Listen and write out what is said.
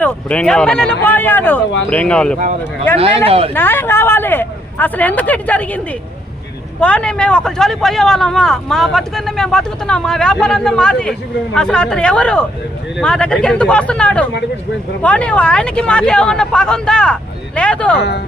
ఇప్పుడు ఏం కావాలి? ఎమ్మెల్యేలు పోయాడు. ఇప్పుడు ఏం కావాలి చెప్పు. ఎమ్మెల్యే న్యాయం కావాలి. అసలు ఎందుకు ఇటు జరిగింది? పోనీ మేము ఒకరి జోలికి పోయే వాళ్ళమా? మా బతుకుంది మేము బతుకుతున్నాం, మా వ్యాపారం మాది. అసలు అతను ఎవరు? మా దగ్గరికి ఎందుకు వస్తున్నాడు? పోనీ ఆయనకి మాకు ఏమన్నా పగ ఉందా? లేదు.